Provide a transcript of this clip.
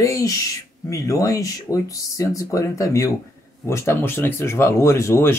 3.840.000. Vou estar mostrando aqui seus valores hoje.